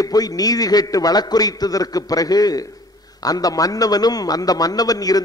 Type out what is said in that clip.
போய் நீதி கேட்டு வழக்குரைத்ததற்கு பிறகு அந்த மன்னவனும் அந்த மன்னவன்.